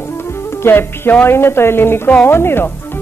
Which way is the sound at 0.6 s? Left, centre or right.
Left.